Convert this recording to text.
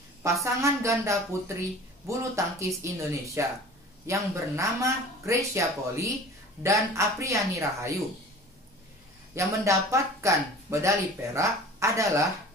Pasangan ganda putri bulu tangkis Indonesia yang bernama Greysia Polii dan Apriyani Rahayu. Yang mendapatkan medali perak adalah